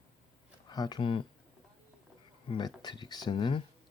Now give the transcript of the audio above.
하중 매트릭스는